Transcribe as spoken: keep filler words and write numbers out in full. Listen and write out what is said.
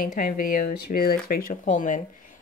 Time videos. She really likes Rachel Coleman.